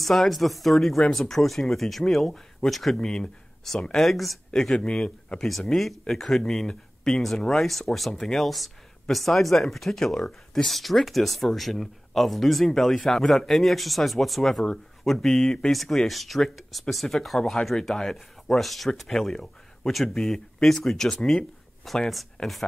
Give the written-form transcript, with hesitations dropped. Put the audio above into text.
Besides the 30 grams of protein with each meal, which could mean some eggs, it could mean a piece of meat, it could mean beans and rice or something else. Besides that in particular, the strictest version of losing belly fat without any exercise whatsoever would be basically a strict specific carbohydrate diet or a strict paleo, which would be basically just meat, plants, and fat.